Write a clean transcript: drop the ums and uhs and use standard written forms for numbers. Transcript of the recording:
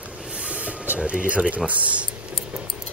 じゃあリリースでいきます。